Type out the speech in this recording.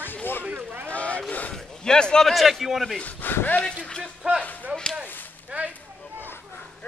Yes, Lubachek, you want to be. Medic is just touch, no game. Okay?